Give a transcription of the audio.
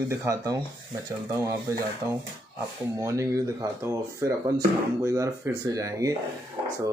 दिखाता हूँ, मैं चलता हूँ वहाँ पे, जाता हूँ, आपको मॉर्निंग व्यू दिखाता हूँ और फिर अपन शाम को एक बार फिर से जाएंगे। सो।